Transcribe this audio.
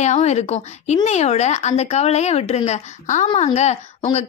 இருக்கும். இன்னையோட அந்த கவலையை விட்டுருங்க. ஆமாங்க, உங்க